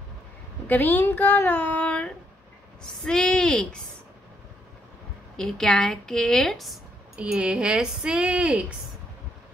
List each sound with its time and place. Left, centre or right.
0.7 s a woman's voice: left
5.4 s a woman's voice: centre
7.2 s speech: centre